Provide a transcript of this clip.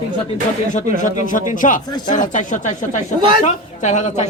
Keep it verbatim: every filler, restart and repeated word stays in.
তিনশো তিনশো তিনশো তিনশো তিনশো তিনশো চার হাজার চারশো চারশো চারশো চারশো চার হাজার।